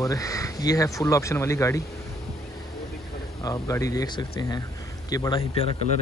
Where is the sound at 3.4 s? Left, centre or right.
Centre.